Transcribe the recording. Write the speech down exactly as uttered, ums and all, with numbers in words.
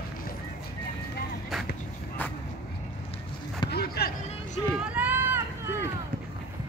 Sì. Sì.